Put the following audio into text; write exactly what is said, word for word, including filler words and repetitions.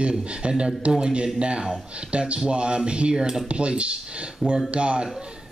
And they're doing it now. That's why I'm here in a place where God